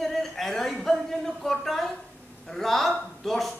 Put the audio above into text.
Arrival যেন কটায়? রাত 10।